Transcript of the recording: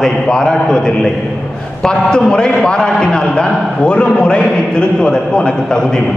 அதை பாராட்டுவதில்லை. 10 முறை பாராட்டினால்தான் ஒரு முறை நீ திருத்துவதற்கு உனக்கு தகுதி உண்டு.